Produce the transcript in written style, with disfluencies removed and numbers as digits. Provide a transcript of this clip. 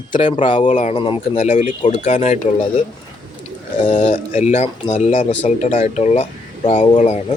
ഇത്രയും പ്രാവുകളാണ് നമുക്ക് നിലവിൽ കൊടുക്കാനായിട്ടുള്ളത്. എല്ലാം നല്ല റിസൾട്ടഡ് ആയിട്ടുള്ള പ്രാവുകളാണ്.